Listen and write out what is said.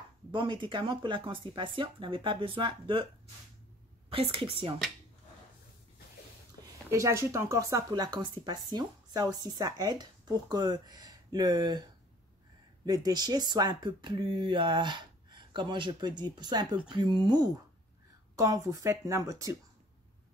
Bon médicament pour la constipation, vous n'avez pas besoin de prescription. Et j'ajoute encore ça pour la constipation. Ça aussi, ça aide pour que le déchet soit un peu plus, comment je peux dire, soit un peu plus mou quand vous faites number two.